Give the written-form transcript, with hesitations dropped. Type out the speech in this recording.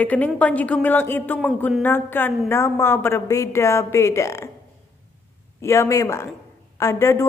Rekening Panji Gumilang itu menggunakan nama berbeda-beda. Ya memang, ada